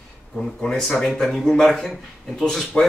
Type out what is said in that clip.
con esa venta ningún margen, entonces puede